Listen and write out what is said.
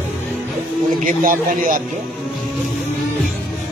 Gift આપવાની આપજો.